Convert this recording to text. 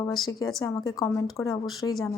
বার্ষিকী আছে আমাকে কমেন্ট করে অবশ্যই জানাবেন।